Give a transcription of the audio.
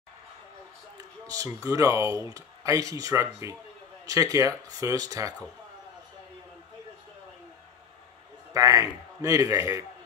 Some good old 80s rugby. Check out the first tackle. Bang! Knee to the head.